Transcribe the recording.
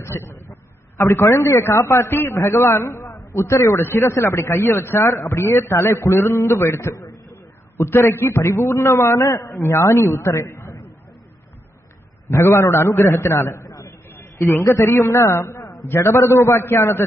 அப்படி குழந்தைய காப்பாத்தி பகவான் உத்தரையோட சிரசில் அப்படி கைய வச்சார். அப்படியே தலை குளிர்ந்து போயிடுத்து. உத்தரைக்கு பரிபூர்ணமான ஞானி உத்தரை பகவானோட அனுகிரகத்தினால. இது எங்க தெரியும்னா ஜடபரதோபாக்கியானத்தை.